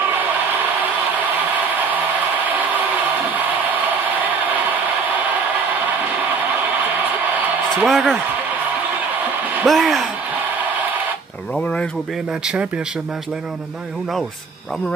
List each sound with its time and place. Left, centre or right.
7.8 s speech: centre
9.7 s speech: centre
11.5 s a sound: centre